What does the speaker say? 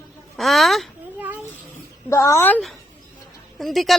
Ha? Doon? Hindi ka.